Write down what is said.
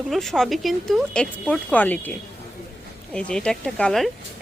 এগুলো সবই কিন্তু এক্সপোর্ট কোয়ালিটি। এই যে এটা একটা কালার।